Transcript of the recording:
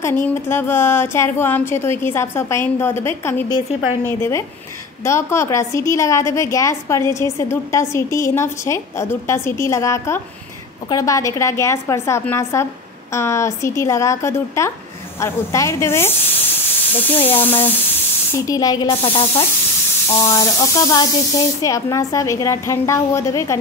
कनि मतलब 4 गो आम छै तऽ ओहिके हिसाबसँ पानि दऽ देबै, कनि बेसी पानि नहि देबै। दऽ कऽ ओकरा सीटी लगा देबै। गैसपर जे छै से 2टा सीटी इनफ छै, तऽ 2टा सीटी लगा कऽ ओकर बाद एकरा गैसपरसँ अपना सब सीटी लगा कऽ 2टा आओर उतारि देबै। देखियौ हैया हमर सीटी लागि गेलै फटाफट। आओर ओकर बाद जे छै से अपना सब एकरा ठण्डा हुअ देबै। कनि।